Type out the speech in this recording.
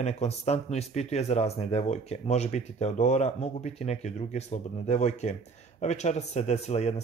Mene konstantno ispituje za razne devojke. Može biti Teodora, mogu biti neke druge slobodne devojke. A večeras se desila jedna.